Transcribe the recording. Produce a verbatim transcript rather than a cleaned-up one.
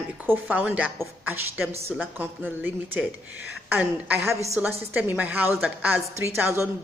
A co-founder of Ashdam Solar Company Limited, and I have a solar system in my house that has three thousand.